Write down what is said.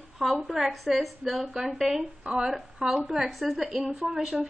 How to access the content or how to access the information.